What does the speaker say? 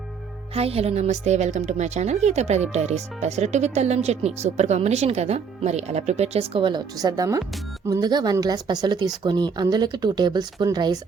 Hi, hello, నమస్తే, welcome to my channel Geetha Pradeep diaries. Pesarattu with అల్లం chutney super combination కదా. మరి ఎలా ప్రిపేర్ చేసుకోవాలో చూసేద్దామా? ముందుగా 1 గ్లాస్ పెసలు తీసుకొని అందులోకి 2 table spoon rice.